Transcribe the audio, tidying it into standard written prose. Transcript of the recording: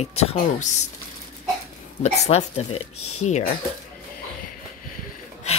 Toast, what's left of it here.